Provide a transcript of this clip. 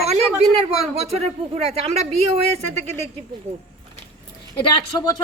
অনেক দিনের বছরের পুকুর আছে, আমরা বিয়ে হয়ে এসে থেকে দেখছি পুকুর। এটা 100 বছর।